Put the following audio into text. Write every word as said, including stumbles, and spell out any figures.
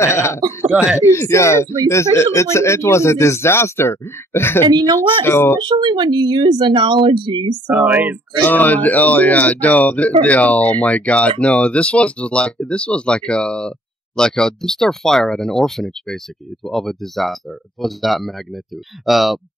Yeah, go ahead. Yeah, Seriously, it's, it's, it was a disaster. And you know what? So, especially when you use analogy. So oh, oh, oh yeah, no, the, the, oh my God, no! This was like this was like a like a dumpster fire at an orphanage, basically, of a disaster. It was that magnitude. Uh,